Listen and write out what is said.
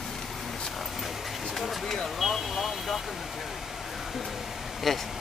It's going to be a long, long documentary. Yes.